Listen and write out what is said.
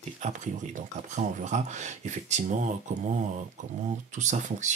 A priori. Donc après, on verra effectivement comment tout ça fonctionne.